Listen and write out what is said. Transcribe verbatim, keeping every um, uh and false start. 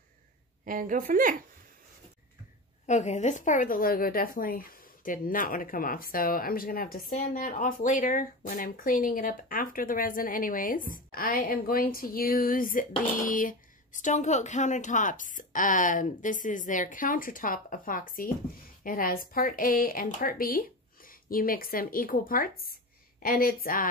And go from there. Okay, this part with the logo definitely did not want to come off, so I'm just gonna have to sand that off later when I'm cleaning it up after the resin anyways. I am going to use the Stone Coat Countertops. Um, this is their countertop epoxy. It has part A and part B. You mix them equal parts, and it's uh,